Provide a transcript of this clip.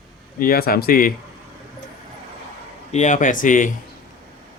EL 34 EL 84